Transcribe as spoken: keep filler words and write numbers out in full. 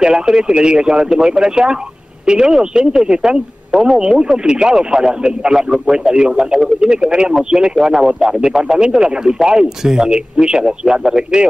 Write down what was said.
A las trece le dije que yo no tengo que ir para allá, y los docentes están como muy complicados para aceptar la propuesta, digo, en cuanto a lo que tiene que ver las mociones que van a votar. Departamento de la Capital, Sí. donde incluye a la ciudad de Recreo,